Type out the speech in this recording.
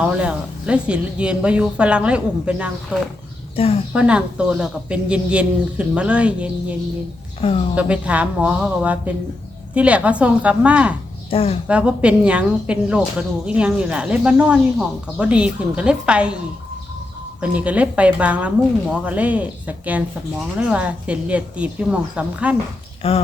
แล้วเลยสิยืนบ่อยู่ฝรั่งเลยอุ้มไปนั่งโต๊ะ จ้า พอนั่งโต๊ะแล้วก็เป็นเย็นๆขึ้นมาเลยเย็นเย็นเย็น อ๋อ ก็ไปถามหมอเขาก็ว่าเป็นที่แรกเขาส่งกลับมา จ้า ว่าบ่เป็นหยังเป็นโรคกระดูกอีหยังนี่ล่ะเลยมานอนอยู่ห้องก็บ่ดีขึ้นก็เลยไปอีกวันนี้ก็เลยไปบางละมุงหมอก็เลยสแกนสมองเลยว่าเส้นเลือดตีบอยู่หม่องสำคัญ อ๋อ